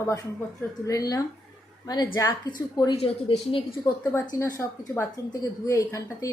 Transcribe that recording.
বাসনপত্র তুলে নিলাম। মানে যা কিছু করি, যেহেতু বেশি নিয়ে কিছু করতে পারছি না, সব কিছু বাথরুম থেকে ধুয়ে এইখানটাতেই।